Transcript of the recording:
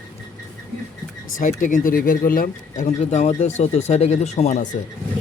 সাইডটা কিন্তু রিপেয়ার করলাম। এখন কিন্তু আমাদের চতুর্থ সাইডে কিন্তু সমান আছে।